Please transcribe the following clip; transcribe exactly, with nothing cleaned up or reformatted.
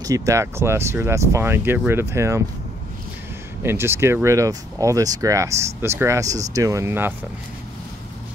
Keep that cluster, that's fine. Get rid of him and just get rid of all this grass. This grass is doing nothing.